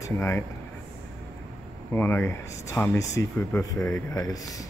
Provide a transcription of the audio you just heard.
Tonight, want a Tommy's Seafood Buffet, guys.